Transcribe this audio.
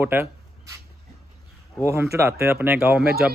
है वो हम चढ़ाते हैं अपने गांव में जब।